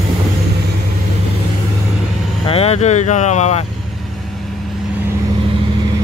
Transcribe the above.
来，这里上上，拜拜。